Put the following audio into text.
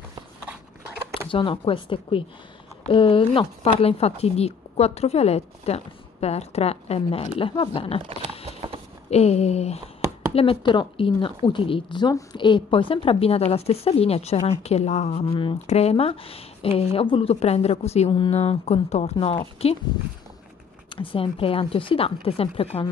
Sono queste qui. No, parla infatti di 4 fialette per 3 ml, va bene. E le metterò in utilizzo. E poi sempre abbinata alla stessa linea c'era anche la crema, e ho voluto prendere così un contorno occhi, sempre antiossidante, sempre con